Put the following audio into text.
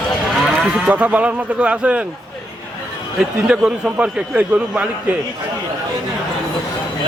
কিছু কথা বলার মতো কেউ আছেন এই তিনটে গরু সম্পর্কে? এই গরুর মালিককে?